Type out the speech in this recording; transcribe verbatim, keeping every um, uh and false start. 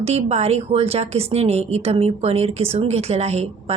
अगदी बारीक होलच्या किसणीने इथं मी पनीर किसून घेतलेलं आहे.